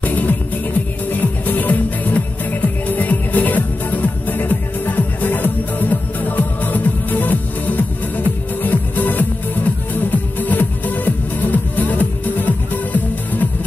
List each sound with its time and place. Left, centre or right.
0.0 s music: left